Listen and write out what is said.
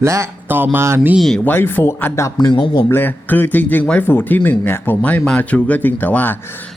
และต่อมานี่ waifu อันดับหนึ่งของผมเลย คือจริง ๆ waifu ที่หนึ่งเนี่ย ผมให้มาชูก็จริงแต่ว่า